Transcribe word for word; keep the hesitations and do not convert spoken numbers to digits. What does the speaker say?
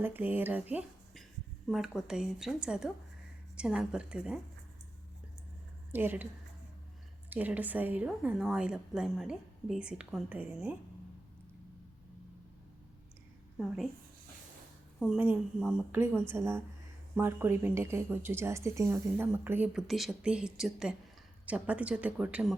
ನಾಲ್ಕು ಲೇಯರಾಗಿ ಮಾಡ್ಕೋತಾ ಇದ್ದೀನಿ ಫ್ರೆಂಡ್ಸ್. ಅದು ಚೆನ್ನಾಗಿ ಬರ್ತಿದೆ. ಎರಡು ಎರಡು ಸೈಡು ನಾನು ಆಯಿಲ್ ಅಪ್ಲೈ ಮಾಡಿ ಬೇಯಿಸಿಟ್ಕೊತಾ ಇದ್ದೀನಿ. ನೋಡಿ, ಒಮ್ಮೆ ನಿಮ್ಮ ಮಕ್ಕಳಿಗೆ ಒಂದು ಸಲ ಮಾಡಿಕೊಡಿ ಬೆಂಡೆಕಾಯಿ ಗೊಜ್ಜು. ಜಾಸ್ತಿ ತಿನ್ನೋದ್ರಿಂದ ಮಕ್ಕಳಿಗೆ ಬುದ್ಧಿಶಕ್ತಿ ಹೆಚ್ಚುತ್ತೆ. ಚಪಾತಿ ಜೊತೆ ಕೊಟ್ಟರೆ.